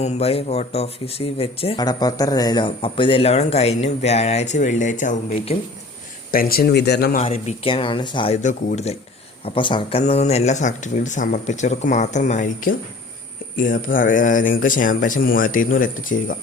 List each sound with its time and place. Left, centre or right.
0.0 s speech: left
7.2 s speech: left